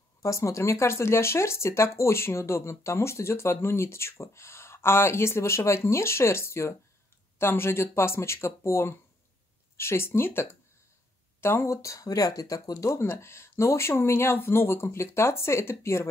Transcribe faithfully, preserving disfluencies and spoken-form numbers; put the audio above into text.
Посмотрим. Мне кажется, для шерсти так очень удобно, потому что идет в одну ниточку. А если вышивать не шерстью, там же идет пасмочка по шесть ниток, там вот вряд ли так удобно. Но, в общем, у меня в новой комплектации это первое.